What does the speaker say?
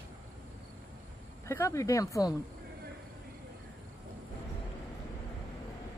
Pick up your damn phone.